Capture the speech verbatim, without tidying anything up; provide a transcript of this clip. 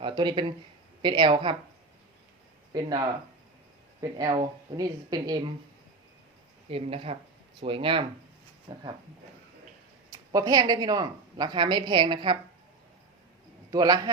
ตัวนี้เป็นเป็น L ครับ เป็นเอ่อ เป็น L ตัวนี้เป็น M M นะครับ สวยงามนะครับ บ่แพงได้พี่น้อง ราคาไม่แพงนะครับ ตัวละ